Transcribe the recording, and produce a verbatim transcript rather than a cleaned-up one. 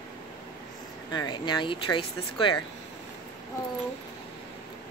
All right, now you trace the square. Oh.